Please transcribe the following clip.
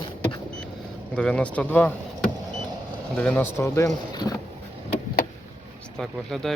92, 91. Ось так виглядає.